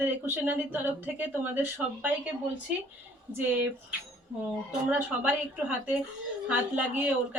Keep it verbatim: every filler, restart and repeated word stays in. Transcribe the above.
একুশে নারীর তরফ থেকে তোমাদের সবাইকে বলছি যে তোমরা সবাই একটু হাতে হাত লাগিয়ে ওর।